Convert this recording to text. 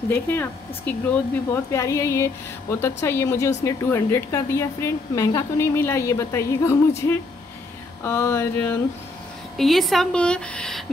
देखें आप, इसकी ग्रोथ भी बहुत प्यारी है। ये बहुत अच्छा, ये मुझे उसने 200 का दिया फ्रेंड, महंगा तो नहीं मिला ये बताइएगा मुझे। और ये सब।